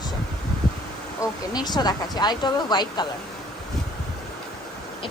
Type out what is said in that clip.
ওকে, নেক্সটটা দেখাচ্ছি। আরেকটা হবে হোয়াইট কালার।